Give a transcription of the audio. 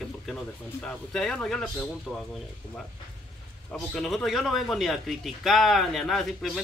¿Por qué no dejó entrar? O sea, yo le pregunto a doña comadre. Porque nosotros, yo no vengo ni a criticar ni a nada, simplemente.